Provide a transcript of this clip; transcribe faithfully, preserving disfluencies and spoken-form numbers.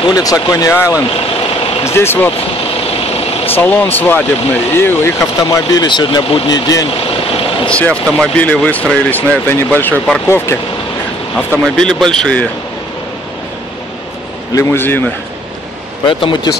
Улица Кони-Айленд. Здесь вот салон свадебный и их автомобили. Сегодня будний день. Все автомобили выстроились на этой небольшой парковке. Автомобили большие, лимузины. Поэтому тесно.